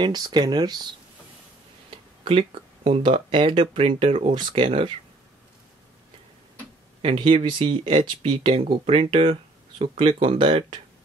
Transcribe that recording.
And scanners, click on the add a printer or scanner, and here we see HP Tango printer, so click on that.